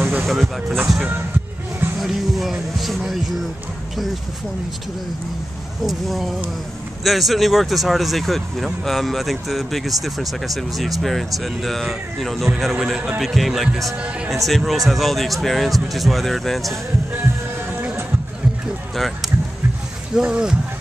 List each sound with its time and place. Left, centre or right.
0.0 s a sound: right
0.3 s speech: centre
2.0 s speech: centre
5.9 s a man's voice: centre
18.9 s speech: centre
20.2 s a man's voice: centre